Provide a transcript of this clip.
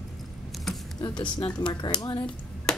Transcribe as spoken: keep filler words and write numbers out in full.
Oh, this is not the marker I wanted.